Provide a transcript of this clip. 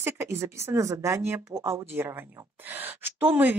И записано задание по аудированию. Что мы